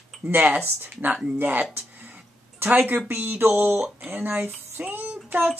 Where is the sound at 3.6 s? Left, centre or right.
Right.